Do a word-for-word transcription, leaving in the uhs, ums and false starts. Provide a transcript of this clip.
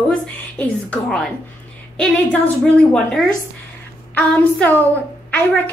Is gone. And it does really wonders. Um, so I recommend.